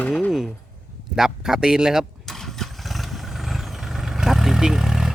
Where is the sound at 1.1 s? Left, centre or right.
Centre.